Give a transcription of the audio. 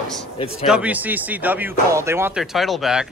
It's terrible. WCCW called. They want their title back.